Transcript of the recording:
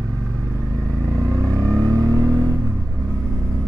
(no speech)